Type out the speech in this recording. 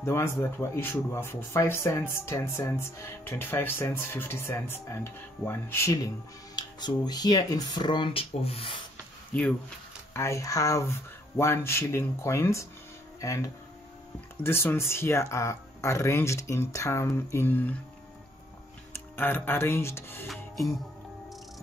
The ones that were issued were for 5 cents, 10 cents, 25 cents, 50 cents, and 1 shilling. So here in front of you, I have 1 shilling coins, and these ones here are arranged in.